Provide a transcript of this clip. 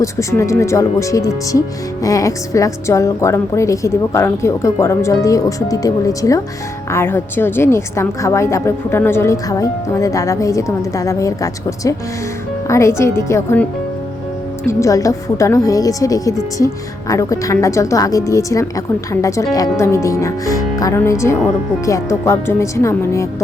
পুচকুসোনার জন্য জল বসিয়ে দিচ্ছি। এক ফ্লাক্স জল গরম করে রেখে দেবো, কারণ কি ওকে গরম জল দিয়ে ওষুধ দিতে বলেছিল। আর হচ্ছে ও যে নেক্সট টাইম খাওয়াই, তারপরে ফুটানো জলেই খাওয়াই। তোমাদের দাদাভাই যে তোমাদের দাদাভাইয়ের কাজ করছে। আর এই যে এদিকে এখন জলটা ফুটানো হয়ে গেছে, রেখে দিচ্ছি। আর ওকে ঠান্ডা জল তো আগে দিয়েছিলাম, এখন ঠান্ডা জল একদমই দিই না, কারণ ওই যে ওর বুকে এত কফ জমেছে না, মানে একদম।